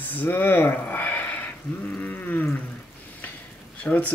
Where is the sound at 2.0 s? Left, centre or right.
Left.